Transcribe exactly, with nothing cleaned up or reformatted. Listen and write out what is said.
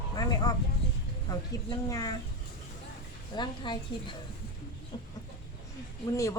มาไม่ออก เขาคลิปน้ำยา ร่างทายคลิป มื้อนี้